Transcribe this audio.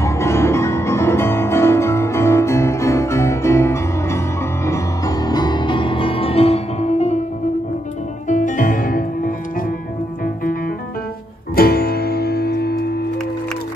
(no speech)